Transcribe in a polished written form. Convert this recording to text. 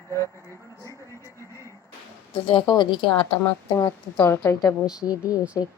তো দেখো ওদিকে আটা মাখতে মাখতে তরকারিটা বসিয়ে দিয়ে এসে।